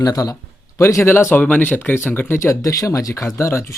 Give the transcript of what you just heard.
करण्यात आला. परिषदेला स्वाभिमानी शेतकरी संघटनेचे अध्यक्ष माजी खासदार राजू.